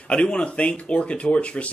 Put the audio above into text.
I do want to thank OrcaTorch for